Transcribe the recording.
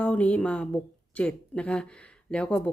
9 นี้มาบวก7นะคะ แล้วก็บวก